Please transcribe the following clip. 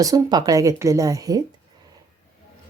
लसूण पाकळ्या घेतलेल्या आहेत.